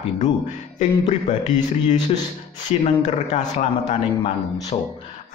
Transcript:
Pindho, ing pribadi Sri Yesus sinengker kaslametaning manungsa.